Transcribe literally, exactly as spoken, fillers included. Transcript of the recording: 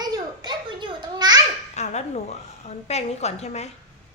ก็อยู่ก็อยู่ตรงนั้น อ้าวแล้วหนูเอาแป้งนี้ก่อนใช่ไหม